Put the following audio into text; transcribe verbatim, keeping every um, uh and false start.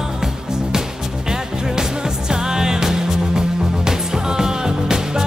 At Christmas time, it's hard.